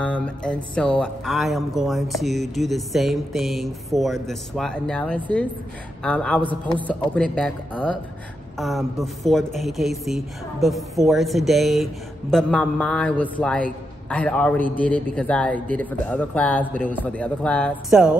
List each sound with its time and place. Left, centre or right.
0.0 s speech: centre